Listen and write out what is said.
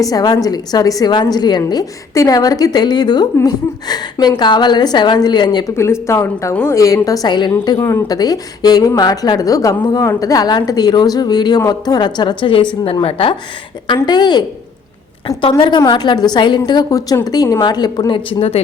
Shivanjali, sorry Shivanjali అండి. తిని ఎవరికి తెలియదు, మేము కావాలని శివాంజలి అని చెప్పి పిలుస్తూ ఉంటాము. ఏంటో సైలెంట్గా ఉంటుంది, ఏమీ మాట్లాడదు, గమ్ముగా ఉంటుంది. అలాంటిది ఈరోజు వీడియో మొత్తం రచ్చరచ్చ చేసిందనమాట. అంటే తొందరగా మాట్లాడదు, సైలెంట్గా కూర్చుంటుంది. ఇన్ని మాటలు ఎప్పుడు నేర్చిందో తెలియదు.